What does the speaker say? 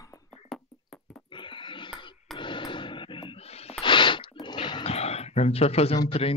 A gente vai fazer um treino.